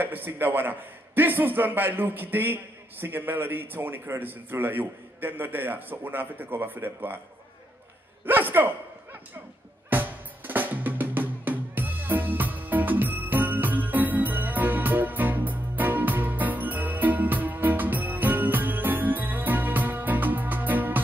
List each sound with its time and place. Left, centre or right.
0.0 s a man's voice: right
8.3 s speech: right
9.8 s drum: right